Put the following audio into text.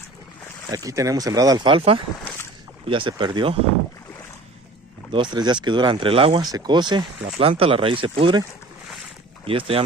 Aquí tenemos sembrada alfalfa, ya se perdió. 2, 3 días que dura entre el agua, se cose la planta, la raíz se pudre y esto ya.